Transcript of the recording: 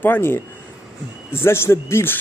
Компанії значно більше.